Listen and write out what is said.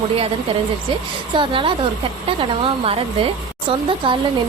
முடியாதுன்னு தெரிஞ்சிருச்சு. ஸோ அதனால அதை ஒரு கெட்ட கனவாக மறந்து சொந்த காலில் நின்று.